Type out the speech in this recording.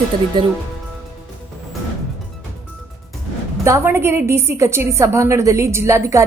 ಉಪಸ್ಥಿತರಿದ್ದರು. ದಾವಣಗೆರೆ ಡಿಸಿ ಕಚೇರಿ ಸಭಾಂಗಣದಲ್ಲಿ ಜಿಲ್ಲಾಧಿಕಾರಿ.